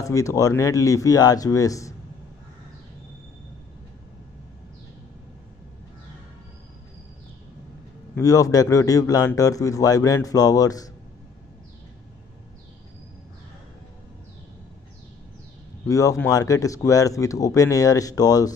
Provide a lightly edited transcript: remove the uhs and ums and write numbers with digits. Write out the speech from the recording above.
With ornate leafy archways. View of decorative planters with vibrant flowers. View of market squares with open air stalls.